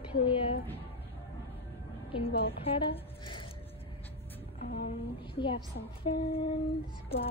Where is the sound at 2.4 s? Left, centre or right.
Centre.